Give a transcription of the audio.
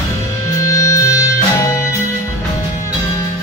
(no speech)